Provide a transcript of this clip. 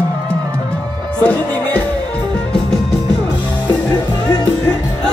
โสดอยู่ติแม่